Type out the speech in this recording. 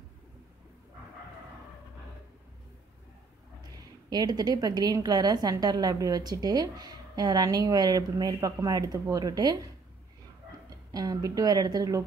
எடுத்துகிட்டு இப்போ க்ரீன் கலரை சென்டரில் அப்படி வச்சுட்டு ரன்னிங் ஒயர் இப்படி மேல் பக்கமாக எடுத்து போட்டுட்டு பிட்டு ஒயர் எடுத்துகிட்டு லூப்.